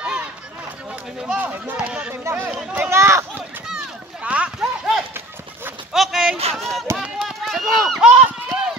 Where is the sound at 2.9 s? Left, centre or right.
Right.